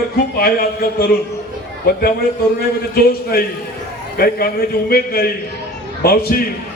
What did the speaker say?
खूप आहे आजकाल तरुण, पण त्यामुळे तरुणाईमध्ये जोश नाही, काही कामण्याची उमेद नाही. मावशी.